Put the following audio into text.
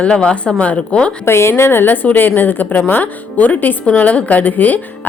நல்லா வாசமாக இருக்கும். இப்போ எண்ணெய் நல்லா சூடேறினதுக்கப்புறமா 1 டீஸ்பூன் அளவு கடுகு,